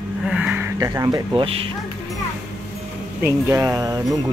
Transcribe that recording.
Udah sampai bos, tinggal nunggu.